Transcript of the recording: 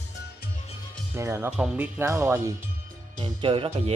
Nên là nó không biết gắn loa gì nên chơi rất là dễ.